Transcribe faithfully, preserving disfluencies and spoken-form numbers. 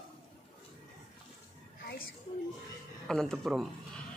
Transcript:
High school. Anantapuram.